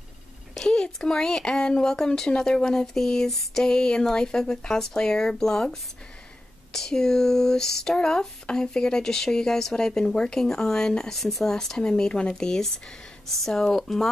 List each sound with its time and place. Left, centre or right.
0.7 s speech: centre